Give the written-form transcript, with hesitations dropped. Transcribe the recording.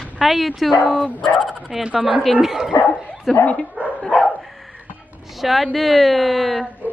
Hi, YouTube! Ayan, pamangkin. Schade!